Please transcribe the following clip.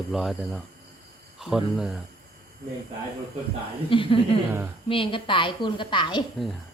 ยบร้อยแต่เนาะ คนน่ะ แมงตาย คนตาย แมงก็ตาย คนก็ตาย เนี่ย